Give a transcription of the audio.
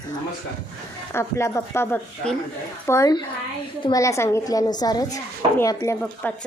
आपला बाप्पा बघतील, पण तुम्हाला सांगितल्यानुसारच मी आपल्या बाप्पाचं.